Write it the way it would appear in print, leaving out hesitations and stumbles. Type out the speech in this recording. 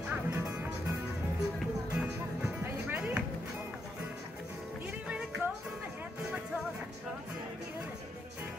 Are you ready? Feeling really cold from my head to my toes. I can't feel anything.